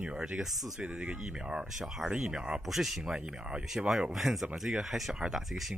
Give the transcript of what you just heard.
女儿这个4岁的这个疫苗，小孩的疫苗啊，不是新冠疫苗啊。有些网友问，怎么这个还小孩打这个新？